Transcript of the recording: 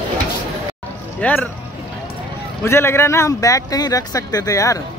यार मुझे लग रहा है ना हम बैग कहीं रख सकते थे यार।